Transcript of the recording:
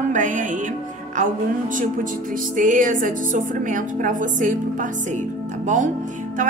Também aí algum tipo de tristeza, de sofrimento para você e para o parceiro, tá bom? Então